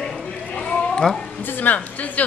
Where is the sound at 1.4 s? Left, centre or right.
Left.